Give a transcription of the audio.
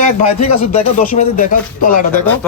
এক ভাই ঠিক আছে, দেখো দর্শক ভাইদের দেখো তলাটা দেখো।